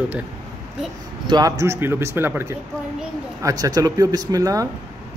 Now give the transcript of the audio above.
होते हैं। तो आप juice P low बिस्मिल्लाह पढ़ के। अच्छा चलो पियो बिस्मिल्लाह।